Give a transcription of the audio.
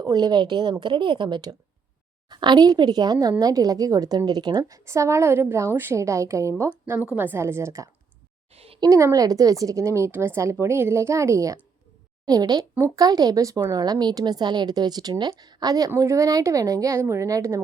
ഉള്ളി വഴറ്റിയത് നമുക്ക് റെഡിയാക്കാൻ പറ്റും. അടിയിൽ പിടിക്കാതെ നന്നായിട്ട് ഇളക്കി കൊടുത്തുകൊണ്ടിരിക്കണം. സവാള ഒരു ബ്രൗൺ ഷെയ്ഡായി കഴിയുമ്പോൾ നമുക്ക് മസാല ചേർക്കാം. ഇനി നമ്മൾ എടുത്തു വെച്ചിരിക്കുന്ന മീറ്റ് മസാലപ്പൊടി ഇതിലേക്ക് ആഡ് ചെയ്യാം. ഇവിടെ 3/4 ടേബിൾ സ്പൂണോളം മീറ്റ് മസാല എടുത്ത് വെച്ചിട്ടുണ്ട്. അത് മുഴുവനായിട്ട് വേണമെങ്കിൽ അത് മുഴുവനായിട്ട് നമുക്ക്.